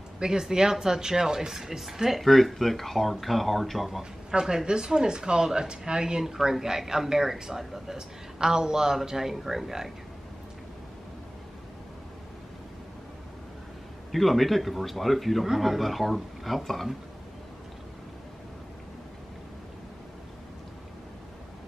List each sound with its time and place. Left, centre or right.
0.2 s speech: centre
4.3 s speech: centre
14.1 s speech: centre